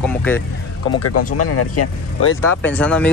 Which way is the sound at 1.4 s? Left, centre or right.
Left.